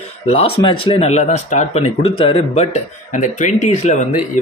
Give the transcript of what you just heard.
Last மேட்ச்லேயே நல்லா தான் start பண்ணி கொடுத்தாரு. பட் அந்த 20s வந்து.